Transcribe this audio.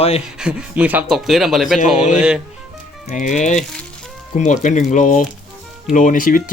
มึงทำตกพื้นอะมาเลยเป็นทองเลย ไงเอ้ย กูหมดไป1 โล โลในชีวิต